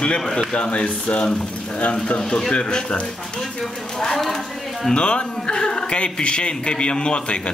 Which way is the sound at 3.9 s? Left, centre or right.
Centre.